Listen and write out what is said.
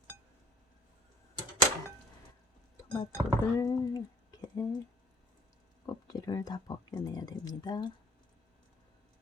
토마토를 이렇게 껍질을 다 벗겨내야 됩니다.